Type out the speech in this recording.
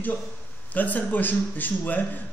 जो कल सर को इशू हुआ है।